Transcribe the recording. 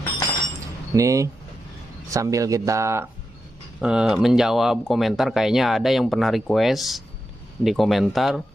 Ini sambil kita menjawab komentar, kayaknya ada yang pernah request di komentar.